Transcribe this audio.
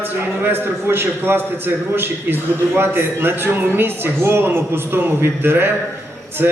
Інвестор хоче вкласти ці гроші і збудувати на цьому місці, голому, пустому від дерев. Це